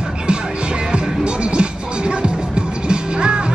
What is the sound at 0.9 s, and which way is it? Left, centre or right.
Music, right.